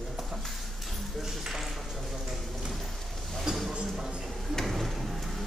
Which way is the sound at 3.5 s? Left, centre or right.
Centre.